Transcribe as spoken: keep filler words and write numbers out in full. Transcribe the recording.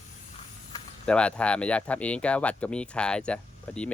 แต่ว่าถ้าไม่อยากทำเองก็วัดก็มีขายจ้ะพอดี